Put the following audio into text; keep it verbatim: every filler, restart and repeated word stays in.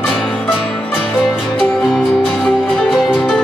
(no speech)